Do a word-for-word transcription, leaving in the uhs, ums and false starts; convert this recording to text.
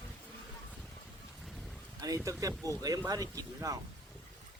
อันนี้ตั้งแต่ปลูกก็ยังบ่ทันได้กินพี่น้อง